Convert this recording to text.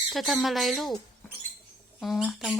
จะทำอะไรลูก อ๋อทำ